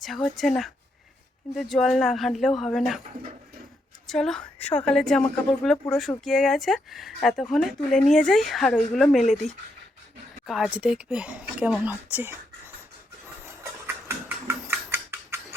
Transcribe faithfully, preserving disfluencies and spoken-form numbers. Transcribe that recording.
ইচ্ছা করছে না, কিন্তু জল না ঘাঁটলেও হবে না। চলো, সকালের জামা কাপড়গুলো পুরো শুকিয়ে গেছে, এতক্ষণে তুলে নিয়ে যাই আর ওইগুলো মেলে দিই। কাজ দেখবে কেমন হচ্ছে।